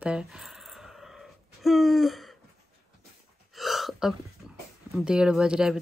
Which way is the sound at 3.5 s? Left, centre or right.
Centre.